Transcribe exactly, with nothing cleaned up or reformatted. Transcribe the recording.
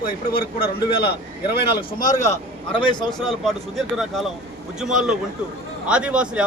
ఇప్పటి వరకు కూడా రెండు వేల ఇరవై నాలుగు సుమారుగా అరవై సంవత్సరాల పాటు సుదీర్ఘ కాలం ఉద్యమాల్లో ఉంటూ ఆదివాసులు.